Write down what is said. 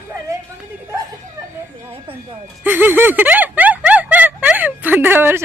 15 वर्ष.